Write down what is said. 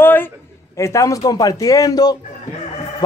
Hoy estamos compartiendo.